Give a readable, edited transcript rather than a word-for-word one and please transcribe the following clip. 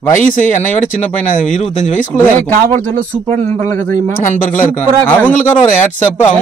வயசு என்னை விட சின்ன பையன், 25 வயசுக்குள்ள தான் இருக்கும். காவல்துறையில சூப்பரான நண்பர்கள் தெரியுமா? நண்பர்களா இருக்காங்க. அவங்களுக்கு ஒரு வாட்ஸ்அப்.